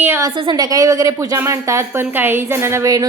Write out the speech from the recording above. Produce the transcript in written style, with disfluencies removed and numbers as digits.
असं संध्याकाळी वगैरे पूजा मांडतात, पण काही जणांना वेळ.